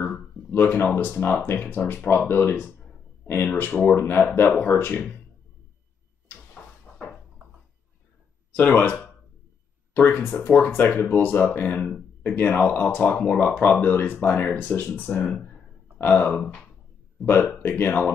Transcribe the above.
Looking at all this to not think in terms of probabilities and risk reward, and that will hurt you. So anyways, four consecutive bulls up, and again, I'll talk more about probabilities, binary decisions soon. But again, I want